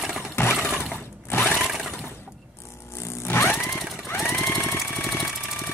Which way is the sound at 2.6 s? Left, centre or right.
Left.